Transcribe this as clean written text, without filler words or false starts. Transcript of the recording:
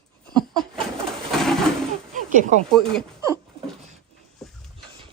เก็บของผู้อื่น